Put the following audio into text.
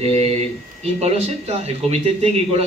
INPA lo acepta, el comité técnico lo